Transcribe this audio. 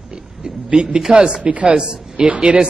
Because it is.